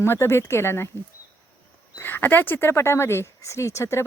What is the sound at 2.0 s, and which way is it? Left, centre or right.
Speech, left.